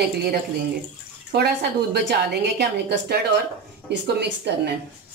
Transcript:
के लिए रख देंगे। थोड़ा सा दूध बचा लेंगे कि हमने कस्टर्ड और इसको मिक्स करना है।